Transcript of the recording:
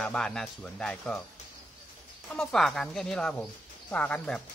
บ้านหน้าสวนได้ก็ เอามาฝากกันแค่นี้แหละครับผมฝากกันแบบ